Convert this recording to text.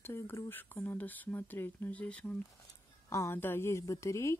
Эта игрушка, надо смотреть. Но здесь он... А, да, есть батарейки.